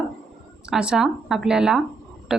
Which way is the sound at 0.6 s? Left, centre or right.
Centre.